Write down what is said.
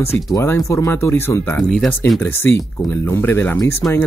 Situada en formato horizontal, unidas entre sí, con el nombre de la misma en el